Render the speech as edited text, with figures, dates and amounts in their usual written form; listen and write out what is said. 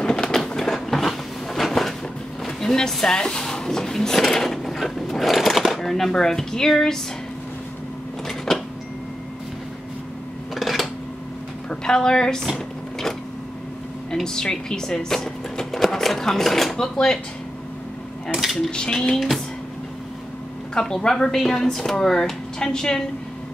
In this set, as you can see, there are a number of gears, propellers, and straight pieces. It also comes with a booklet, has some chains, a couple rubber bands for tension,